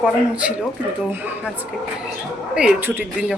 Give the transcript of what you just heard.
করানো ছিল, কিন্তু আজকে এই ছুটির দিন।